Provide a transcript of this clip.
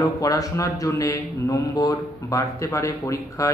পড়াশোনার জন্যে নম্বর বাড়তে পারে পরীক্ষায়।